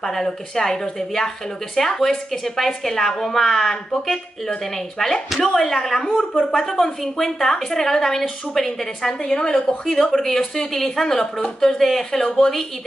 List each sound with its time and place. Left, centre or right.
0.0 s a woman's voice: centre
6.0 s a woman's voice: left
6.5 s a woman's voice: centre
9.3 s a woman's voice: left
10.1 s a woman's voice: centre